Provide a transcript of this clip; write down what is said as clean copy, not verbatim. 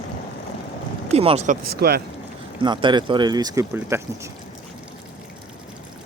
Такий, можна сказати, сквер на території Львівської політехніки.